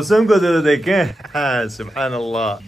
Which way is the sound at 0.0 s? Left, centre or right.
Centre.